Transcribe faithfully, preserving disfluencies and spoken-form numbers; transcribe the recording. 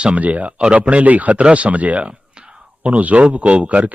سمجھیا اور اپنے لئی خطرہ سمجھیا، اوہنوں زوب کوب کر کے۔